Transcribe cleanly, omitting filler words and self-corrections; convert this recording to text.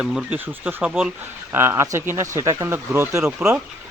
মুরগি সুস্থ সবল আছে কিনা সেটা কিন্তু গ্রোথের উপরও।